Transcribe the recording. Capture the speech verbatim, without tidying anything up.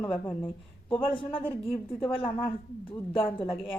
ব্যাপার নেই। গোপাল সোনাদের গিফট দিতে পারলে আমার দুর্দান্ত লাগে।